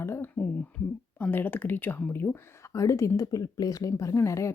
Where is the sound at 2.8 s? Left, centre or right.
Left.